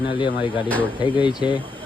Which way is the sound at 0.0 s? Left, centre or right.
Left.